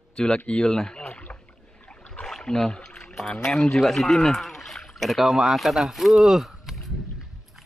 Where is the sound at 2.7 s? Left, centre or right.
Centre.